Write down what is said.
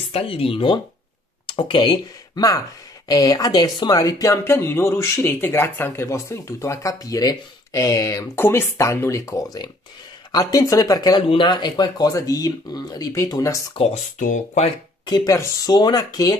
Cristallino, ok? Ma adesso magari pian pianino riuscirete, grazie anche al vostro intuito, a capire come stanno le cose. Attenzione, perché la luna è qualcosa di, ripeto, nascosto, qualche persona che